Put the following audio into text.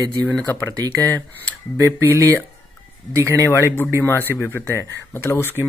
जीवन का प्रतीक है। वे पीली दिखने वाली बूढ़ी माँ से विपरीत है, मतलब उसकी।